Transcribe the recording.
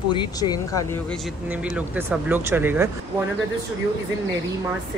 पूरी ट्रेन खाली हो गई, जितने भी लोग थे सब लोग चले गए। Warner Brothers studio is in Nerima.